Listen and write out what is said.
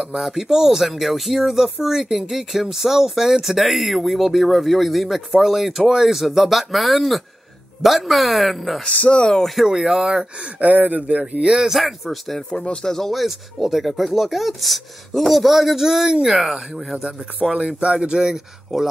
My peoples, EmGo here, the freaking geek himself, and today we will be reviewing the McFarlane Toys, the Batman. So here we are, and there he is. And first and foremost, as always, we'll take a quick look at the packaging. Here we have that McFarlane packaging. Hola.